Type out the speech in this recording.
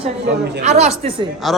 আরো আসতেছে। আরো।